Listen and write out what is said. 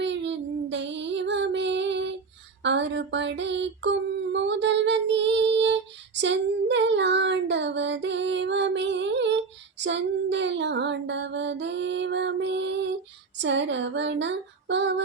தெய்வமே. அறுபடைக்கும் முதல்வன் நீயே செந்திலாண்டவ தெய்வமே, செந்திலாண்டவ தெய்வமே. சரவண பவ.